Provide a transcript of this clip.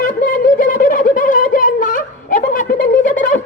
আপনারা নিজেরা বিভাজিত হয়ে যান না এবং আপনাদের নিজেদের।